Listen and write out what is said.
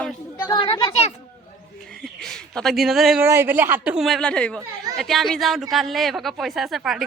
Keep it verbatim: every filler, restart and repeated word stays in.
তহঁতক দিনতে ধৰিব, আহি পেলাই হাতটো সোমাই পেলাই ধৰিব। এতিয়া আমি যাওঁ দোকানলৈ, এইভাগৰ পইচা আছে, পাৰ্টি।